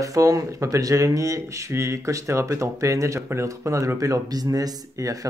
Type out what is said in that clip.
La forme, je m'appelle Jérémy, je suis coach thérapeute en PNL, j'accompagne les entrepreneurs à développer leur business et à faire